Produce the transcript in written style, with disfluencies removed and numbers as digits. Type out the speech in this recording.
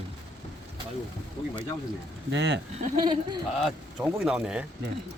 아유, 고기 많이 잡으셨네. 네. 아, 좋은 고기 나왔네. 네.